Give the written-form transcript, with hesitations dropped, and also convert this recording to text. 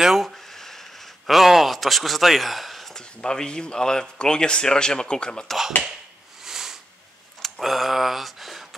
No, trošku se tady bavím, ale kloudně si rožem a koukneme to.